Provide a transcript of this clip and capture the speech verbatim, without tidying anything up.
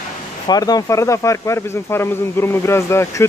Fardan fara da fark var. Bizim farımızın durumu biraz daha kötü.